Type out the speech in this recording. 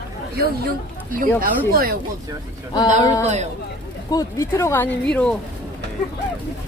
이건 역시. 나올 거예요, 곧. 곧 나올 거예요. 곧 밑으로가 아닌 위로.